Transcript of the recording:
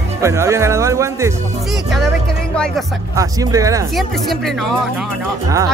Bueno, ¿habías ganado algo antes? Sí, cada vez que vengo algo saco. Ah, ¿siempre ganás? Siempre, siempre, no, no, no. Ah.